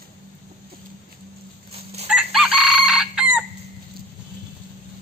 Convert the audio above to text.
(no speech)